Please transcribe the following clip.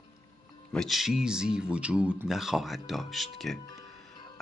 و چیزی وجود نخواهد داشت که.